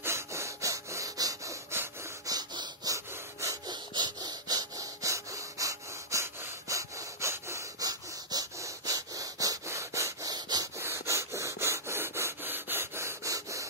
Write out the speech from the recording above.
(no speech)